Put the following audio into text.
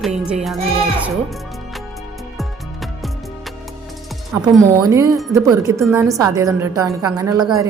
Clean ചെയ്യാമെന്ന് വിചാരിച്ചു. അപ്പോൾ മോന് ഇത് പെറുക്കി തിന്നാനും സാധ്യത ഉണ്ട് കേട്ടോ. എനിക്ക് അങ്ങനെയുള്ള.